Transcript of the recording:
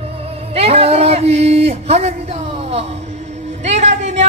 때가 되면 사람이 하늘이다. 때가 되면.